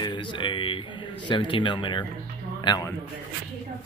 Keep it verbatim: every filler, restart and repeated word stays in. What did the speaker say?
Is a seventeen millimeter Allen.